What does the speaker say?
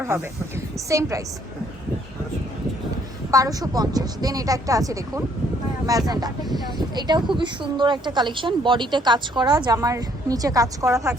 হবে, same price 1250। দেন এটা একটা আছে দেখুন ম্যাজেন্ডা, এটাও খুবই সুন্দর একটা কালেকশন, বডিতে কাজ করা, জামার নিচে কাজ করা থাকছে।